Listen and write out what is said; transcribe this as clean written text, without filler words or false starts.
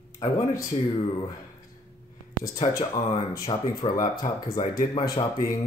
I wanted to just touch on shopping for a laptop because I did my shopping.